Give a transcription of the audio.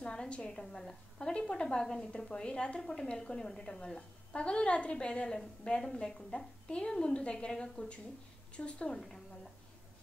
స్నానం చేయటం వల్ల, పగటిపూట బాగా నిద్రపోయి రాత్రిపూట మేల్కొని ఉండటం వల్ల, పగలు రాత్రి భేదం లేకుండా టీవీ ముందు దగ్గరగా కూర్చుని చూస్తూ ఉండటం వల్ల.